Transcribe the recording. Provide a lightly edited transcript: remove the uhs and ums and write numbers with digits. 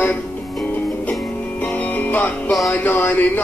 But by 99.